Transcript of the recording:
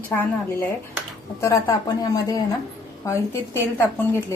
छान आलेलं आहे. तर आता आपण यामध्ये आहे ना इथे तेल तापून घेतले.